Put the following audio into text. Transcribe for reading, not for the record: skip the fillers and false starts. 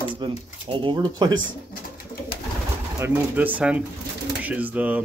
Has been all over the place. I moved this hen. She's the